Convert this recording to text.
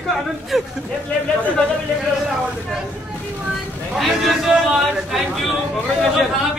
Thank you so much. Thank you.